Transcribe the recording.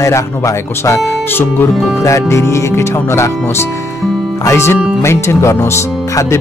बनाइराख्नु भएको छ। सुँगुर, कुखुरा, डेरी एकै ठाउँ नराख्नुहोस्। हाइजिन मेन्टेन गर्नुहोस्। खाद्य।